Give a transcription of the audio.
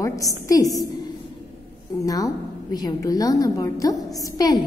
What's this? Now we have to learn about the spelling.